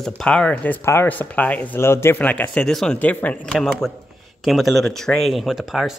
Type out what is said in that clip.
This power supply is a little different. Like I said, this one's different. It came with a little tray with the power.